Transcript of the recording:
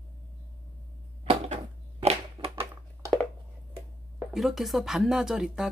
이렇게 해서 반나절 있다.